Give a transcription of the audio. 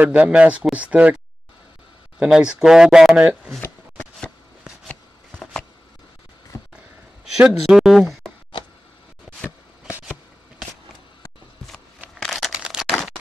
That mask was thick. The nice gold on it. Shih Tzu.